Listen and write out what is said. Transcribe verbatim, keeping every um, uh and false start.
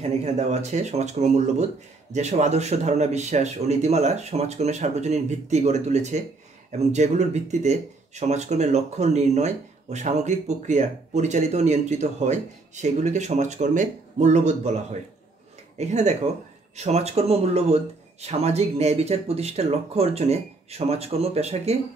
এখানে এখানে দেওয়া আছে সমাজকর্ম মূল্যবোধ, যেসব আদর্শ, ধারণা, বিশ্বাস ও নীতিমালা সমাজকর্মের সার্বজনীন ভিত্তি গড়ে তুলেছে এবং যেগুলোর ভিত্তিতে সমাজকর্মের লক্ষ্য নির্ণয় ও সামগ্রিক প্রক্রিয়া পরিচালিত ও নিয়ন্ত্রিত হয়, সেগুলোকে সমাজকর্মের মূল্যবোধ বলা হয়। এখানে দেখো, সমাজকর্ম মূল্যবোধ সামাজিক ন্যায় বিচার প্রতিষ্ঠার লক্ষ্য অর্জনে সমাজকর্ম পেশাকে।